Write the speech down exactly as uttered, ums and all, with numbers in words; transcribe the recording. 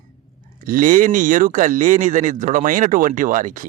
లేని ఎరుక లేనిదని దృఢమైనటువంటి వారికి.